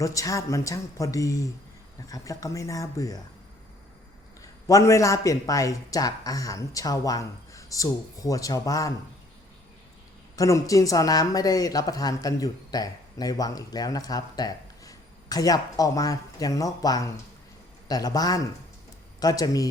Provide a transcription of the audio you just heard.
รสชาติมันช่างพอดีนะครับ แล้วก็ไม่น่าเบื่อ วันเวลาเปลี่ยนไปจากอาหารชาววังสู่ครัวชาวบ้าน ขนมจีนซาวน้ำไม่ได้รับประทานกันอยู่แต่ในวังอีกแล้วนะครับ แต่ ขยับออกมายังนอกวัง แต่ละบ้าน ก็จะมี